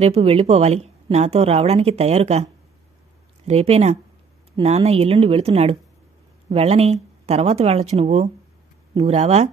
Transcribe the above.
రేపు వెళ్ళిపోవాలి. నాతో రావడానికి తయారుకా? రేపేనా? నాన్న ఎల్లుండి వెళుతున్నాడు. వెళ్ళని, తర్వాత వెళ్ళొచ్చు. నువ్వు రావా?